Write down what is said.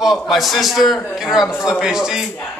My sister, get her on the Flip HD.